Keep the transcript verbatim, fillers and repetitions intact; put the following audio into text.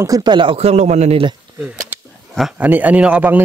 ຂຶ້ນໄປແລ້ວເອົາເຄື່ອງລົງມາໃນນີ້ເລີຍ. ອ່ະ ອັນນີ້ ອັນນີ້ເນາະ ເອົາບັງ.